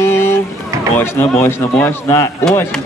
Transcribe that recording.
Мощно, мощно, мощно. Очень.